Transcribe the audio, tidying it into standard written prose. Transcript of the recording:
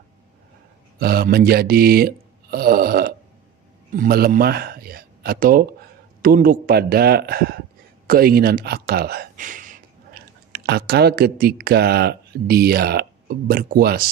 menjadi melemah ya, atau tunduk pada keinginan akal. Akal ketika dia berkuasa.